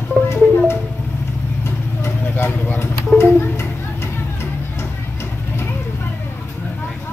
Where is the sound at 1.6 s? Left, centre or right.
Left.